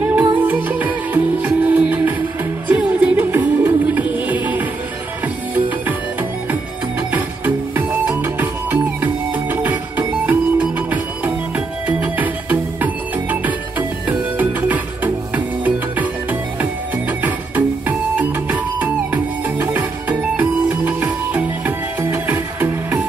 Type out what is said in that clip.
我就是那一只酒醉的蝴蝶。